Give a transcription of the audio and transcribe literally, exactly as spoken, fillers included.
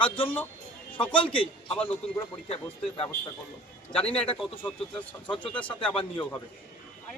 তার জন্য সকলকেই আবার নতুন করে পরীক্ষায় বসতে ব্যবস্থা করলো। জানি না এটা কত স্বচ্ছতার স্বচ্ছতার সাথে আবার নিয়োগ হবে।